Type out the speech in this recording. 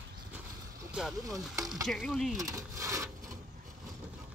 Ua cas lub no ntse luaj li.